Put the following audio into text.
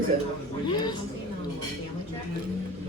Is it?